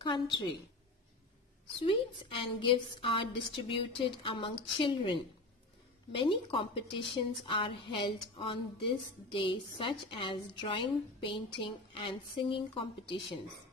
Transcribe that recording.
Country. Sweets and gifts are distributed among children. Many competitions are held on this day, such as drawing, painting and singing competitions.